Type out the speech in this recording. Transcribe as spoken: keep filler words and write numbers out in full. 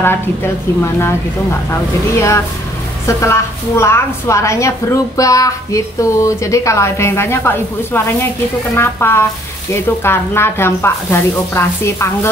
Detail gimana gitu nggak tahu. Jadi ya setelah pulang suaranya berubah gitu. Jadi kalau ada yang tanya kok ibu suaranya gitu kenapa, yaitu karena dampak dari operasi panggel.